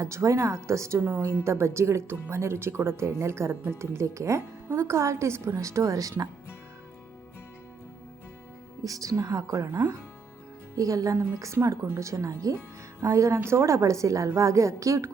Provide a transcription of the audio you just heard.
ಅಜ್ವೈನ ಹಾಕ್ದಷ್ಟು ಇಂಥ ಬಜ್ಜಿಗಳಿಗೆ ತುಂಬಾ ರುಚಿ ಕೊಡುತ್ತೆ ಎಣ್ಣೆಲಿ ಕರೆದ್ಮೇಲೆ ತಿನ್ನಲಿಕ್ಕೆ. ಒಂದು 1/4 ಟೀ ಸ್ಪೂನಷ್ಟು ಅರಿಶಿನ, ಇಷ್ಟನ್ನು ಹಾಕ್ಕೊಳ್ಳೋಣ. ಈಗೆಲ್ಲನೂ ಮಿಕ್ಸ್ ಮಾಡಿಕೊಂಡು ಚೆನ್ನಾಗಿ, ಈಗ ನಾನು ಸೋಡಾ ಬಳಸಿಲ್ಲ ಅಲ್ವಾ, ಹಾಗೆ ಅಕ್ಕಿ ಹಿಟ್ಟು.